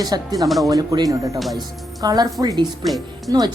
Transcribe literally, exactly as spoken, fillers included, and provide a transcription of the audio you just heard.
ശക്തി നമ്മുടെ ഓലക്കുടീനുണ്ട് കേട്ടോ guys. Colourful display എന്ന് വെച്ചാൽ.